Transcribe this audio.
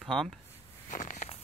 Pump.